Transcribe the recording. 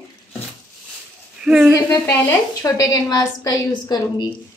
इसलिए मैं पहले छोटे कैनवास का यूज़ करूँगी।